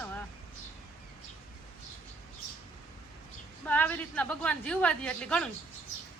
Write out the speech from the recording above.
હા. આવી રીતના ભગવાન જીવવા દે એટલે ઘણું.